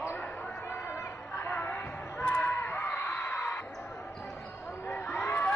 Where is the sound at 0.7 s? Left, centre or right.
Left.